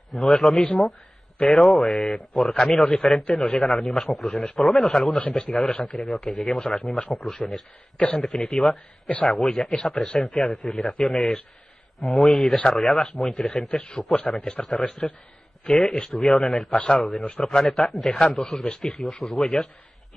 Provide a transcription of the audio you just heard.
No es lo mismo, pero por caminos diferentes nos llegan a las mismas conclusiones. Por lo menos algunos investigadores han querido que lleguemos a las mismas conclusiones, que es en definitiva esa huella, esa presencia de civilizaciones muy desarrolladas, muy inteligentes, supuestamente extraterrestres, que estuvieron en el pasado de nuestro planeta dejando sus vestigios, sus huellas.